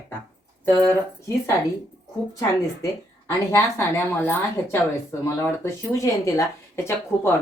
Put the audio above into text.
तर ही साडी खूप छान दिसते आणि ह्या साड्या मला ह्याच्या वेळेस मला वाटतं शिवजयंतीला ह्याच्या खूप.